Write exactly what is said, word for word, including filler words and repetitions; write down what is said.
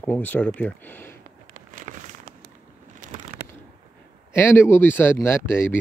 When we start up here. And it will be said in that day,